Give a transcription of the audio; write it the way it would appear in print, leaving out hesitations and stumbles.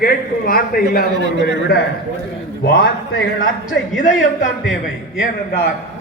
கேட்கும் வார்த்தை இல்லாத ஒருவரை விட வார்த்தைகள் அற்ற இதயம் தான் தேவை. ஏனென்றால்